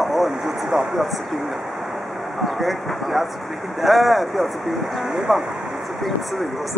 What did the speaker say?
偶尔你就知道不要吃冰的，OK？不要吃冰的。哎，不要吃冰的，没办法，你吃冰吃了以后。